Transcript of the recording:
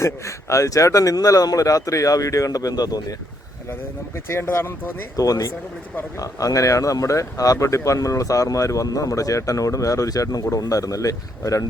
ചേട്ടൻ ഇന്നലെ നമ്മൾ രാത്രി ആ വീഡിയോ കണ്ടപ്പോൾ എന്താ തോന്നിയത്? അല്ലാതെ നമുക്ക് ചെയ്യേണ്ടതാണെന്ന് തോന്നി. തോന്നി. വിളിച്ച് പറഞ്ഞു. അങ്ങനെയാണ് നമ്മുടെ ഹാർബർ ഡിപ്പാർട്ട്മെന്റിലുള്ള സാർമാർ വന്ന് നമ്മുടെ ചേട്ടനോടും വേറൊരു ചേട്ടനും കൂടെ ഉണ്ടായിരുന്നല്ലേ, രണ്ട്.